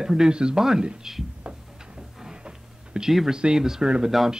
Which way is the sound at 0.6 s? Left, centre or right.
Centre.